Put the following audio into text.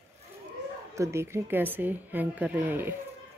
तो देख रहे हैं कैसे हैंग कर रहे हैं ये।